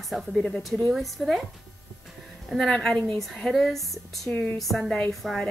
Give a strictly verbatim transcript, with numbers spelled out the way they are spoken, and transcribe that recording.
Myself a bit of a to-do list for there. And then I'm adding these headers to Sunday, Friday.